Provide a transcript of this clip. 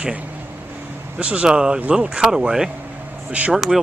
King. This is a little cutaway, the short wheel.